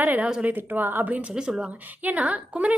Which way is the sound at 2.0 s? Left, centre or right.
Right.